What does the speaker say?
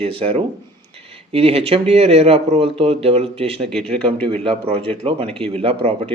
చేశారు. ఇది HMDA RERA అప్రూవల్తో develop చేసిన gated community villa ప్రాజెక్ట్లో మనకి విల్లా ప్రాపర్టీ.